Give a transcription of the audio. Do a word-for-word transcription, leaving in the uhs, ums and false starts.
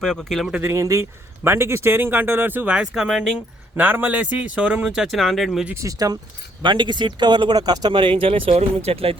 ఒక కిలోమీటర్ తిరిగింది. బండికి steering controllers, voice commanding, normal A C, showroom నుంచి వచ్చిన Android music system. బండికి సీట్ కవర్లు కూడా కస్టమర్ వేయించాలి, షోరూమ్ నుంచి ఎట్లయితే.